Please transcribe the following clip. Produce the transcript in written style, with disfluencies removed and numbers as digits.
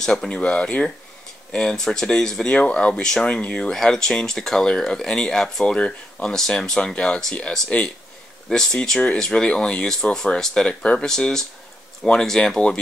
Helping you out here, and for today's video I'll be showing you how to change the color of any app folder on the Samsung Galaxy S8. This feature is really only useful for aesthetic purposes. One example would be